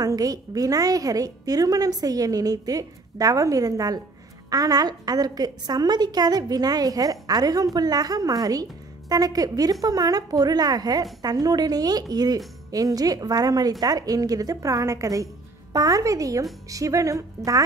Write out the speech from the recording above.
மங்கை விநாயகரை திருமணம் செய்ய நினைத்து தவம் இருந்தாள். ஆனால் அதற்கு சம்மதிக்காத விநாயகர் அருகம்புல்லாக மாறி தனக்கு விருப்பமான பொருளாக தன்னுடனேயே இரு என்று வரமளித்தார் என்கிறது புராணக்கதை. பார்வதியும் சிவனும்.